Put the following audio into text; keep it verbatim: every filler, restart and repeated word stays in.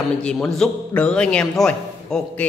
Mình chỉ muốn giúp đỡ anh em thôi. Ok.